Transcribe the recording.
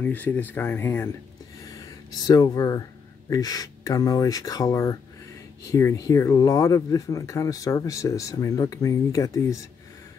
You see this guy in hand. Silver-ish, gunmetal-ish color here and here. A lot of different kind of surfaces. I mean, look, I mean, you got these.